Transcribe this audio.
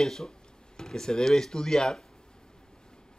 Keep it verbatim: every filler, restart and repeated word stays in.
Pienso que se debe estudiar.